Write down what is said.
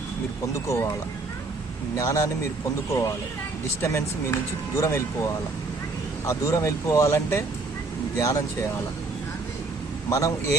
మీరు పొందుకోవాలి, జ్ఞానాన్ని మీరు పొందుకోవాలి, డిస్టర్బెన్స్ మీ నుంచి దూరం వెళ్ళిపోవాలి. ఆ దూరం వెళ్ళిపోవాలంటే ధ్యానం చేయాలి. మనం ఏ